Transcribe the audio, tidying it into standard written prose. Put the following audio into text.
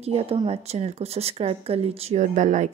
किया तो हमारे चैनल को सब्सक्राइब कर लीजिए और बेल आइकन।